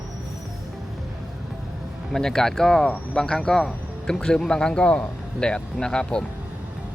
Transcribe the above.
บรรยากาศก็บางครั้งก็ครึ้มๆบางครั้งก็แดดนะครับผม